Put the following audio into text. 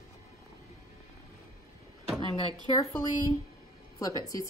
I'm gonna carefully flip it. So you